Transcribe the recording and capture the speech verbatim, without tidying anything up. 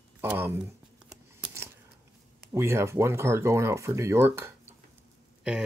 Um, we have one card going out for New York.